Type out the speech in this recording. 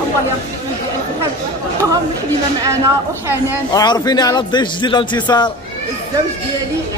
الله يرحمه الحاج. وهم حليمة معنا وحنان. وعرفيني على الضيف الجديد انتصار. الزوج ديالي.